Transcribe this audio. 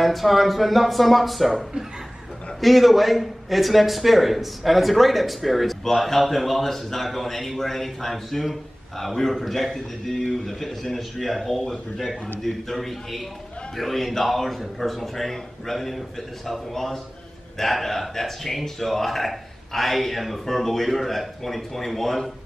And times when not so much so. Either way, it's an experience, and it's a great experience. But health and wellness is not going anywhere anytime soon. We were projected to do, the fitness industry as a whole was projected to do $38 billion in personal training revenue, fitness, health, and wellness. That's changed. So I am a firm believer that 2021